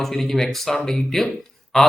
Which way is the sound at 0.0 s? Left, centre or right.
Centre.